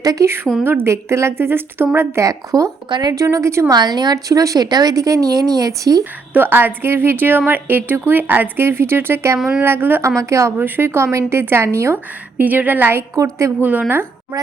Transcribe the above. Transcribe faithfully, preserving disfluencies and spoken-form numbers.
এটা কি সুন্দর দেখতে লাগছে, জাস্ট তোমরা দেখো। দোকানের জন্য কিছু মাল নেওয়ার ছিল, সেটাও এদিকে নিয়ে নিয়েছি। তো আজকের ভিডিও আমার এটুকুই। আজকের ভিডিওটা কেমন লাগলো আমাকে অবশ্যই কমেন্টে জানিও। ভিডিওটা লাইক করতে ভুলো না। তোমরা।